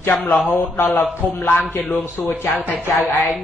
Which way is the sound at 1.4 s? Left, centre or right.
Left.